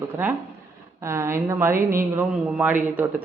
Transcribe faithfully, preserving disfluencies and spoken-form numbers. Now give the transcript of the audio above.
கொடுக்குறேன். இந்த மாதிரி நீங்களும் உங்கள் மாடி தோட்டத்தில்.